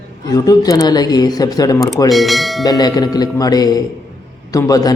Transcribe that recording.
YouTube ಚಾನಲಾಗಿ subscribe ಮಾಡ್ಕೊಳ್ಳಿ, bell icon click ಮಾಡಿ. ತುಂಬ ಧನ್ಯವಾದ.